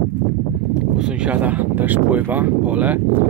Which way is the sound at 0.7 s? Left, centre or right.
Centre.